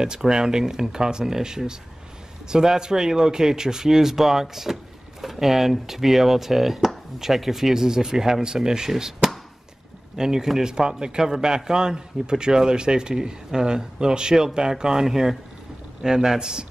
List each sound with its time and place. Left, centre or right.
0.0 s a man's voice: centre